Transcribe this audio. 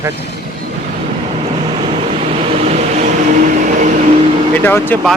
এটা হচ্ছে বাস।